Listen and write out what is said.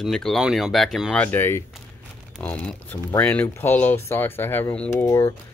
Nickelodeon back in my day. Some brand new polo socks I haven't wore.